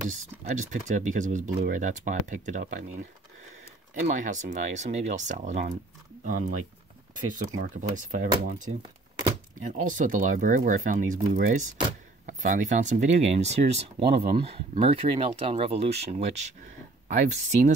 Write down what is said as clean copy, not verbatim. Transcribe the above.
I just picked it up because it was Blu-ray. That's why I picked it up. I mean, it might have some value, so maybe I'll sell it on like Facebook Marketplace if I ever want to. And also at the library where I found these Blu-rays, I finally found some video games. Here's one of them, Mercury Meltdown Revolution, which I've seen this.